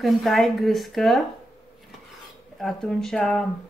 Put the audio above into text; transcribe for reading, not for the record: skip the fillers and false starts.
Când tai gâscă, atunci.